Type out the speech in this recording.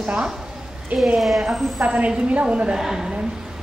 E acquistata nel 2001 dal Comune.